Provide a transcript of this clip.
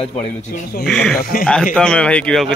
ପଳେଇଲୁ। ଆଉ ତମେ ଭାଇ କି?